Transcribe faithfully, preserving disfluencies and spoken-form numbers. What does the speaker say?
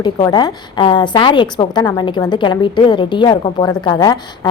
புட்டிக்கோட சாரீ எக்ஸ்போக்கு தான் நம்ம இன்றைக்கி வந்து கிளம்பிட்டு ரெடியாக இருக்கோம் போகிறதுக்காக.